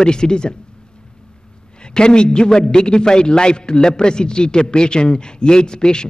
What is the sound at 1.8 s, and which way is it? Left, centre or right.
A man's voice, left.